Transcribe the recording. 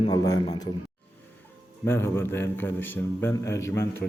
Allah'a emanet olun. Merhaba değerli kardeşlerim. Ben Ercüment Hoca.